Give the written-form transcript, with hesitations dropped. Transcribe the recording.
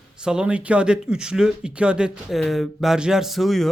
Salona 2 adet üçlü, 2 adet berjer sığıyor.